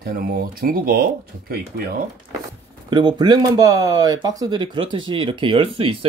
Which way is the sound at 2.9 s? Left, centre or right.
Centre.